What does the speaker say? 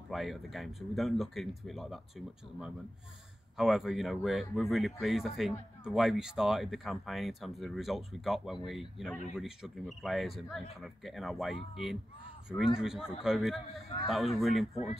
Play other games. So we don't look into it like that too much at the moment. However, you know, we're really pleased. I think the way we started the campaign in terms of the results we got when we, you know, were really struggling with players and kind of getting our way in through injuries and through COVID, that was really important.